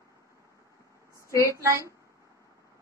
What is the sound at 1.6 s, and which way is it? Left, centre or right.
Speech, right.